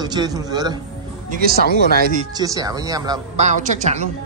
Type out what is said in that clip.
Từ trên xuống dưới đây. Những cái sóng của này thì chia sẻ với anh em là bao chắc chắn luôn.